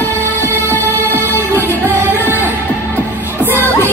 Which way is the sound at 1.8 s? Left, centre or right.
Right.